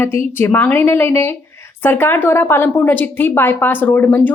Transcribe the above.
હતી, જે માંગણીને લઈને સરકાર દ્વારા પાલનપુર નજીકથી બાયપાસ રોડ મંજૂર.